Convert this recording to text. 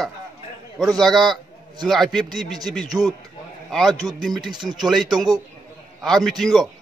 Oro jaga chwng IPFT BJP jut, a jut ni meeting chwng cholai tongo. A meeting o.